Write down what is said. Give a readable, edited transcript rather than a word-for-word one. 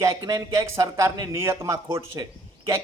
ક્યાંક ને ક્યાંક સરકારની નિયતમાં ખોટ છે. ક્યાંક.